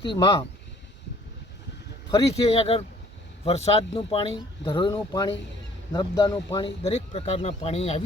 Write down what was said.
માં ફરીથી અહીંયા આગળ વરસાદનું પાણી, ધરોઈનું પાણી, નર્મદાનું પાણી, દરેક પ્રકારના પાણી આવી.